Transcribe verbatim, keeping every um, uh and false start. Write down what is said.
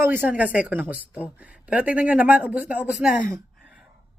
Pawisan kasi ako ng husto. Pero tingnan nyo naman, ubos na ubos na.